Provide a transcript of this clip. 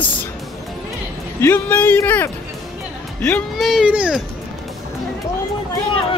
You made it! You made it! Oh my